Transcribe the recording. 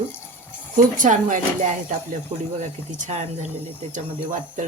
खूप छान व्हायलेले आहेत आपल्या फोडी. बघा किती छान झालेले. त्याच्यामध्ये वातळ.